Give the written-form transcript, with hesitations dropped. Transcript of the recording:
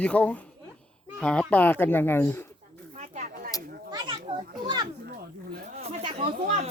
เขา หาปลากันยังไง มาจากอะไร มาจากโถส้วม มาจากโถส้วม